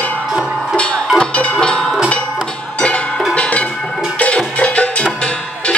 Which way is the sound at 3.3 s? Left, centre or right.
Left.